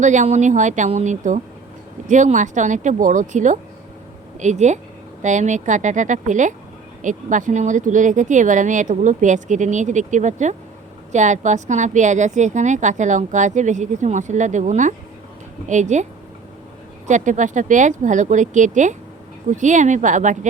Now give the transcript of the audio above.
যেমনই হয় তেমনই তো। যে হোক, মাছটা অনেকটা বড় ছিল, এই যে, তাই আমি কাটা টাটা ফেলে এই বাসনের মধ্যে তুলে রেখেছি। এবার আমি এতগুলো পেঁয়াজ কেটে নিয়েছি, দেখতেই পাচ্ছ 4-5খানা পেঁয়াজ আছে এখানে, কাঁচা লঙ্কা আছে, বেশি কিছু মশলা দেবো না। এই যে 4টে 5টা পেঁয়াজ ভালো করে কেটে কুচিয়ে আমি বাটিটা।